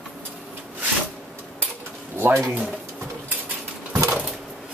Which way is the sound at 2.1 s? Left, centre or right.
Right.